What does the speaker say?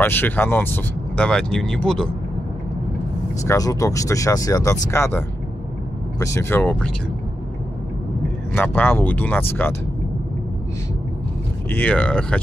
Больших анонсов давать не буду. Скажу только, что сейчас я до ЦКАДа по Симферопольке. Направо уйду на ЦКАД. И хочу.